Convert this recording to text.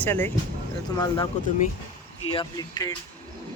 चले तर तुम्हाला दाखवतो मी ही आपली ट्रेन.